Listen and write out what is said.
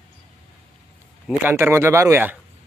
Ini Canter model baru ya?